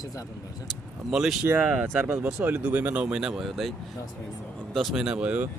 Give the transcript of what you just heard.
Malaysia 4-5 वर्ष, अहिले दुबईमा 9 महिना भयो दाइ, 10 महिना भयो।